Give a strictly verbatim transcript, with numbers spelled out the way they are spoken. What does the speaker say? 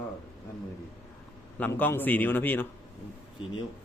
นั่นมือดี ลำกล้อง สี่ นิ้วนะพี่เนาะ สี่นิ้ว